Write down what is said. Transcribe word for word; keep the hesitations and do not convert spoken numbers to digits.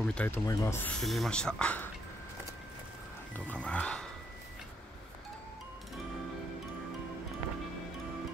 みたいと思います。見ました。どうかな。